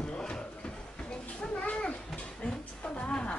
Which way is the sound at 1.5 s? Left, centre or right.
Left.